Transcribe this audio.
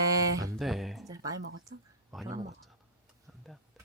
안 돼. 진짜 많이 먹었잖아. 그만 많이 먹었잖아. 안 돼, 안 돼.